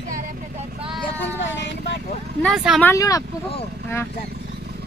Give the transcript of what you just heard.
ना सामान लियो आपको। हाँ।